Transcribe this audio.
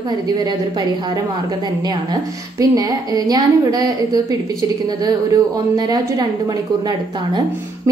പരിധി വരെ അതൊരു പരിഹാര മാർഗം തന്നെയാണ്. പിന്നെ ഞാനിവിടെ ഇത് പിടിപ്പിച്ചിരിക്കുന്നത് ഒരു 1.5 to 2 മണിക്കൂറിന്റെ അടുത്താണ്.